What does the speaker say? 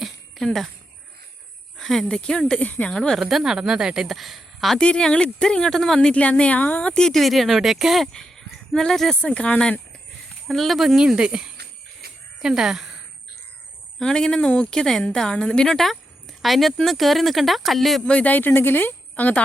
കണ്ട, എന്തൊക്കെയുണ്ട്. ഞങ്ങൾ വെറുതെ നടന്നതായിട്ട്. ഇതാ ആദ്യമായിട്ട് ഞങ്ങൾ ഇത്ര ഇങ്ങോട്ടൊന്നും വന്നിട്ടില്ല. അന്നേ ആദ്യമായിട്ട് വരികയാണ് ഇവിടെയൊക്കെ. നല്ല രസം കാണാൻ, നല്ല ഭംഗിയുണ്ട്. കണ്ട, ഞങ്ങളിങ്ങനെ നോക്കിയത് എന്താണ് വിനോട്ടാ, അതിനകത്തുനിന്ന് കയറി നിൽക്കണ്ട, കല്ല് ഇതായിട്ടുണ്ടെങ്കിൽ അങ്ങ്.